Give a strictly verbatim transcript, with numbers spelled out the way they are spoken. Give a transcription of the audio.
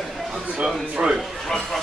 And turn through.